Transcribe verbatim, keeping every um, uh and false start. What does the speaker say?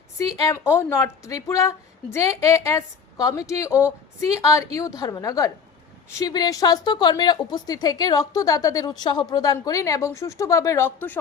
C M O North Tripura, J A S committee O CRU Dharmanagar. শিবিরে স্বাস্থ্যকর্মীরা উপস্থিত থেকে রক্তদাতাদের উৎসাহ প্রদান করেন এবং সুষ্ঠুভাবে রক্ত।